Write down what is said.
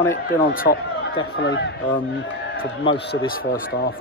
Been on top, definitely, for most of this first half.